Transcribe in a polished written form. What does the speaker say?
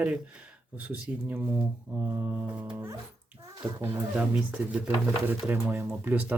У сусідньому такому, да, місці, де ми перетримуємо, плюс та.